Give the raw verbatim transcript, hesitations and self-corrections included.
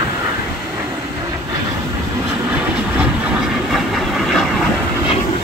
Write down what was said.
(no speech)